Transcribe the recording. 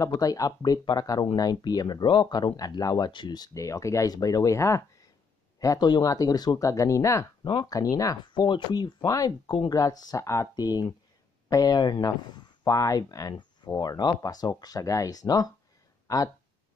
Po tayo update para karong 9 PM na draw karong adlaw Tuesday. Okay guys, by the way ha. Heto yung ating resulta ganina, no? Kanina 435. Congrats sa ating pair na 5 and 4, no? Pasok siya guys, no? At